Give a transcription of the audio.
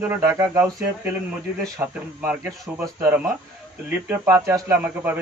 হলো ঢাকা গাউসিয়া প্লেন মসজিদের সাথের মার্কেট সুভাষ তারামা। তো লিফটের 5-এ আসলে আমাকে পাবে।